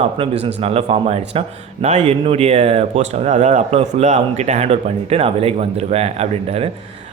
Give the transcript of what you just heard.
அப்பளம் பிஸ்னஸ் நல்லா ஃபார்ம் ஆகிடுச்சுன்னா நான் என்னுடைய போஸ்ட்டை வந்து, அதாவது அப்பளம் ஃபுல்லாக அவங்கக்கிட்ட ஹேண்ட் ஓவர் பண்ணிவிட்டு நான் விலைக்கு வந்துடுவேன் அப்படின்ட்டாரு.